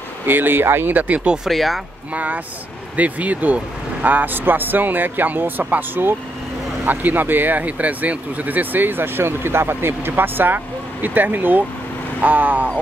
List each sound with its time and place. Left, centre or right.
0.3 s speech: right
1.5 s speech: centre
2.1 s speech: right